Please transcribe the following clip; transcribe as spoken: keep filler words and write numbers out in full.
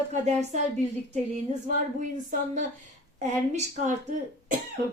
Kadersel birlikteliğiniz var bu insanla. Ermiş kartı.